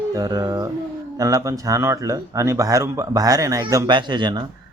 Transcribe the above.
तर त्यांना पण छान वाटलं. आणि बाहेरून बाहेर आहे ना एकदम पॅसेज आहे ना.